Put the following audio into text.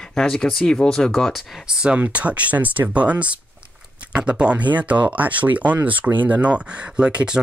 Now, as you can see, you've also got some touch sensitive buttons at the bottom here. They're actually on the screen, they're not located on